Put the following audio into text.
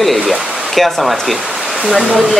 ले गया। क्या समझ के? मजबूत।